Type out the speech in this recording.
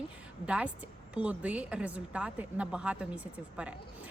дасть плоди, результати на багато місяців вперед.